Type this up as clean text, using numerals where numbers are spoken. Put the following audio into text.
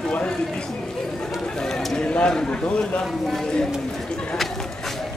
Es largo, todo es largo.